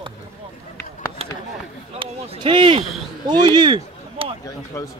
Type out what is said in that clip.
T, all you. Getting closer.